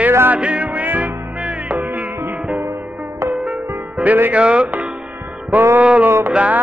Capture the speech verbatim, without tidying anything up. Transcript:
Right here with me, filling us full of.